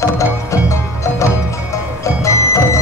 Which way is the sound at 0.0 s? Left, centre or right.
Left.